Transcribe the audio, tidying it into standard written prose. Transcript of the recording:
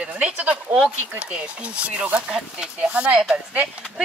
れどもね、ちょっと大きくてピンク色がかっていて華やかですね。